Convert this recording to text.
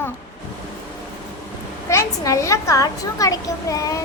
Friends. நல்ல காற்றும் கிடைக்கும் ஃப்ரெண்ட்ஸ்.